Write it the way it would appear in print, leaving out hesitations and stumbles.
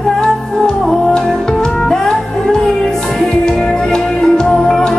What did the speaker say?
The floor, nothing lives here anymore.